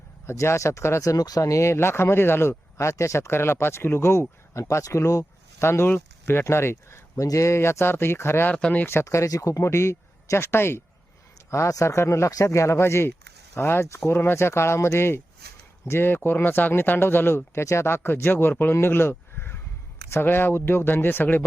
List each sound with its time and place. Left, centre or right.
0.3 s speech: left
1.0 s speech: left
1.7 s speech: left
7.2 s speech: left
8.5 s speech: left
9.0 s speech: left
11.7 s speech: left